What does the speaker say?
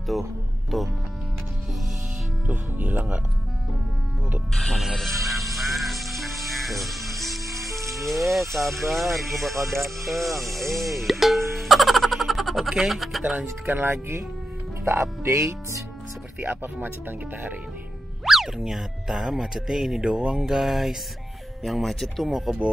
Tuh, tuh. Tuh, gila nggak? Tuh, mana nggak ada? Tuh. Yeah, sabar, gue bakal dateng. Oke, kita lanjutkan lagi. Kita update seperti apa kemacetan kita hari ini. Ternyata macetnya ini doang, guys. Yang macet tuh mau ke